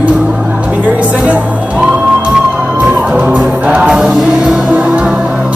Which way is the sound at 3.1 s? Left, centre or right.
Centre.